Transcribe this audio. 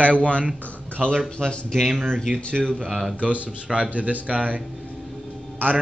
One, Color Plus Gamer YouTube. Go subscribe to this guy. I don't